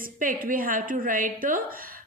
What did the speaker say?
Respect, we have to write the